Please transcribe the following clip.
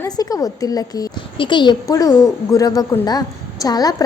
మానసిక ఒత్తిళ్ళకి ఇక ఎప్పుడూ గురవ్వకుండా చాలా.